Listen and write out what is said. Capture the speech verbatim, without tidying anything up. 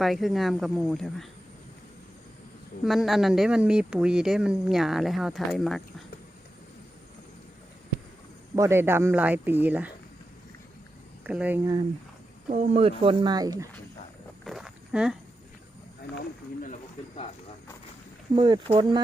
ไปคืองามกับหมู่ใช่ปะ มันอันนั้นเด้มันมีปุ๋ยเด้มันหญ้าเลยเฮาไถมัก บ่ได้ดำหลายปีละ ก็เลยงาม โอ้มืดฝนมาอีกละ ฮะ ไอ้น้องคืนนั่นเราก็เป็นศาสตร์วะ มืดฝนมา